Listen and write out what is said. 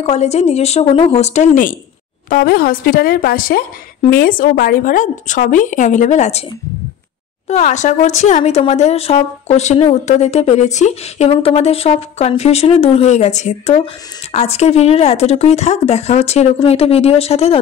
কলেজে নিজস্ব কোনো হোস্টেল নেই, তবে হসপিটালের পাশে মেস ও বাড়ি ভাড়া সবই অ্যাভেলেবেল আছে। তো আশা করছি আমি তোমাদের সব কোশ্চেনের উত্তর দিতে পেরেছি এবং তোমাদের সব কনফিউশনও দূর হয়ে গেছে। তো আজকের ভিডিওটা এতটুকুই থাক, দেখা হচ্ছে এরকম একটা ভিডিওর সাথে।